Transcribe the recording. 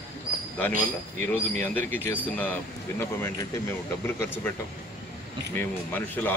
దానివల్ల ఈరోజు మీ అందరికీ చేస్తున్న విన్నపం ఏంటంటే, మేము డబ్బులు ఖర్చు పెట్టాం, మేము మనుషుల.